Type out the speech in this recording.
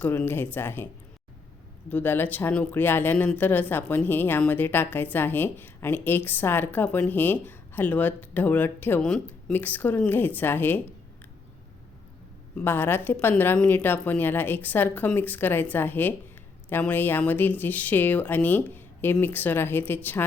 करून घ्यायचं आहे. दुधाला छान उकळी आल्यानंतरच आपण हे यामध्ये टाकायचं आहे आणि एकसारखं आपण हे हलवत ढवळत ठेवून मिक्स करून घ्यायचं आहे. 12 ते 15 मिनिटं आपण याला एकसारखं मिक्स करायचं आहे. त्यामुळे यामधील जी शेव आणि हे मिक्सर आहे ते छान.